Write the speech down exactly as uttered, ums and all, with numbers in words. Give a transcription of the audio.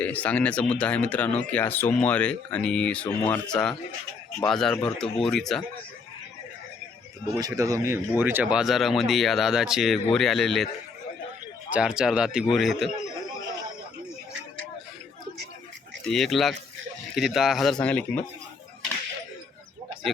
सांगण्याचा मुद्दा आहे मित्रांनो की आज सोमवार आहे आणि सोमवारचा बाजार भरतो बोरीचा. बघू शकता तुम्ही, बोरीच्या बाजारामध्ये या दादाचे गोरे आलेले आहेत. चार चार दाती गोरे आहेत. ते एक लाख किती दहा हजार सांगायला किंमत. एक.